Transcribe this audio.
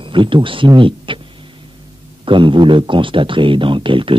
Plutôt cynique, comme vous le constaterez dans quelques